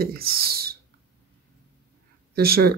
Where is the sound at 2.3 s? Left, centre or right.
Right.